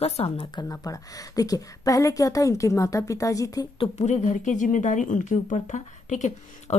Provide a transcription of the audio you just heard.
का सामना करना पड़ा। देखिए पहले क्या था, इनके माता पिताजी थे तो पूरे घर की जिम्मेदारी उनके ऊपर था, ठीक है। और